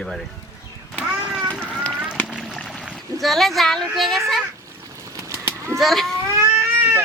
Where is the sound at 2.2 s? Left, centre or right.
Centre.